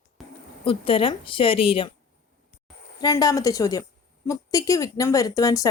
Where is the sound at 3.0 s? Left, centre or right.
Centre.